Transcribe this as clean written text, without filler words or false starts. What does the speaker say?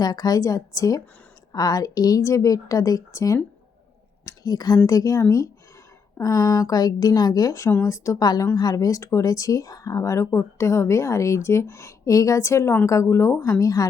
দেখাই যাচ্ছে। আর এই যে বেডটা দেখছেন, এখান থেকে আমি কয়েকদিন আগে সমস্ত পালং হারভেস্ট করেছি, আবারও করতে হবে। আর এই যে এই গাছের লঙ্কাগুলোও আমি।